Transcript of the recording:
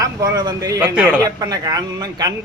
போகிறது வந்து என் பக்தியோட தான். ஐயப்பனை காணணும். கண்.